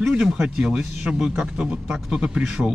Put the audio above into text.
Людям хотелось, чтобы как-то вот так кто-то пришел.